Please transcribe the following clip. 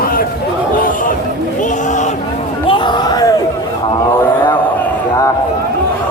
เอาแล้วอย่า